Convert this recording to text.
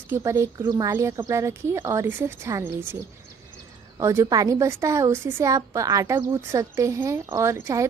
इसके ऊपर एक रुमाल या कपड़ा रखिए और इसे छान लीजिए। और जो पानी बचता है उसी से आप आटा गूँथ सकते हैं और चाहे।